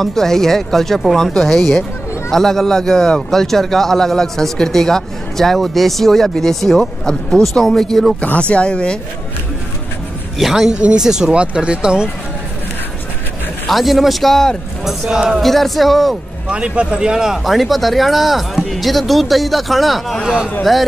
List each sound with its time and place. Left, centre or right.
0.0 s a man's voice: centre
8.4 s speech: left
10.4 s speech: centre
13.7 s speech: centre
14.9 s speech: centre
15.4 s speech: centre
16.4 s speech: right
17.5 s speech: centre
20.2 s speech: centre